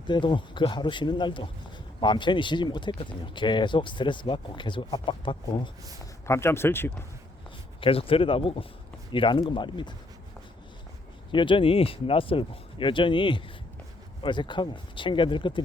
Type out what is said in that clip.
때도 그 하루 쉬는 날도 마음 편히 쉬지 못했거든요. 계속 스트레스 받고 계속 압박받고 밤잠 설치고 계속 들여다보고 일하는 거 말입니다. 여전히 낯설고 여전히 어색하고 챙겨야 될 것들이.